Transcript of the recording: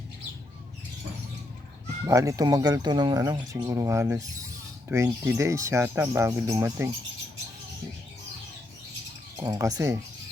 Bali tumagal to ng ano, siguro halos 20 days yata bago dumating. Kung kasi.